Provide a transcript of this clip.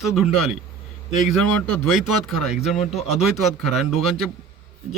धुंड आली, तर एक जण म्हणतो द्वैतवाद खरा, एक जण म्हणतो अद्वैतवाद खरा, आणि दोघांचे जे